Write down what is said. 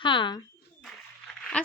हाँ।